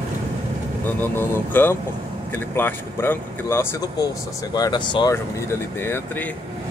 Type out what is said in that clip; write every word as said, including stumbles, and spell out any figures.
No, no, no, no campo, aquele plástico branco, aquilo lá é o silo bolsa. Você guarda soja, o milho ali dentro e...